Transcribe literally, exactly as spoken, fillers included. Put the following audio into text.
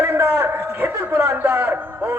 दलिंदर घेतील तुला अंदर.